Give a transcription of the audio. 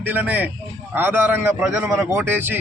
గ్యారంటీలనే ఆధారంగా ప్రజలు మనకు ఓటేసి.